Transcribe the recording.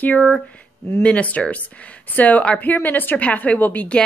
Peer ministers. So our peer minister pathway will begin.